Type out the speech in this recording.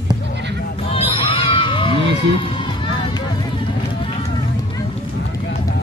Masuk.